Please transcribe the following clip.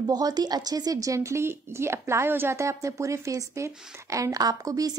बहुत ही अच्छे से जेंटली ये अप्लाई हो जाता है अपने पूरे फेस पे एंड आपको भी इसे।